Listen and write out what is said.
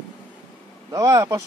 Давай, я пошел.